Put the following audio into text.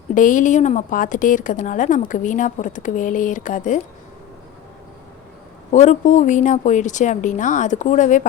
டெய்லியும் நம்ம பார்த்துட்டே இருக்கிறதுனால நமக்கு வீணாக போகிறதுக்கு வேலையே இருக்காது. ஒரு பூ வீணாக போயிடுச்சு அப்படின்னா அது கூடவே.